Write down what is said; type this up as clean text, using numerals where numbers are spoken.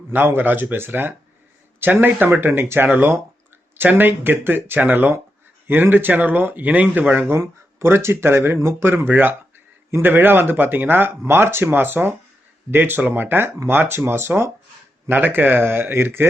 நான் உங்கள் ராஜு பேசுகிறேன். சென்னை தமிழ் ட்ரெண்டிங் சேனலும் சென்னை கெத்து சேனலும் இரண்டு சேனலும் இணைந்து வழங்கும் புரட்சி தலைவரின் முப்பெரும் விழா. இந்த விழா வந்து பார்த்தீங்கன்னா மார்ச் மாதம், டேட் சொல்ல மாட்டேன், மார்ச் மாதம் நடக்க இருக்கு.